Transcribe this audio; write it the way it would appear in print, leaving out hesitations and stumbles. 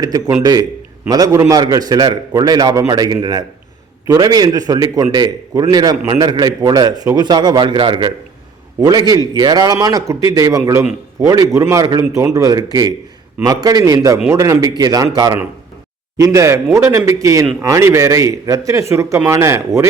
கொண்டு மதகுருமார்கள் சிலர் கொள்ளை லாபம் அடைகின்றனர். துறவி என்று சொல்லிக்கொண்டே குறுநில மன்னர்களைப் போல சொகுசாக வாழ்கிறார்கள். உலகில் ஏராளமான குட்டி தெய்வங்களும் போலி குருமார்களும் தோன்றுவதற்கு மக்களின் இந்த மூட நம்பிக்கைதான் காரணம். இந்த மூட நம்பிக்கையின் ஆணிவேரை ரத்தின சுருக்கமான ஒரே